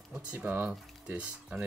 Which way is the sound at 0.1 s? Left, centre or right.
Centre.